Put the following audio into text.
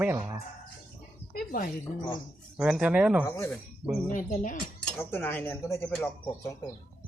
ม่นเหรอ ไม่ไหวเลย แม่นแถวนี้เนาะ ล็อกเลย เบิ่ง แม่นแต่นะ ล็อกตัวหน้าให้แน่นก็ได้จะไปล็อกพวกสองตัว